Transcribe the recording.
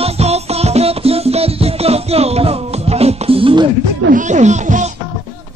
All fired up and ready to go, go. Ready to go, go.